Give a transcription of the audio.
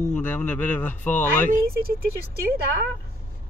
They're having a bit of a fall out. How easy did they just do that?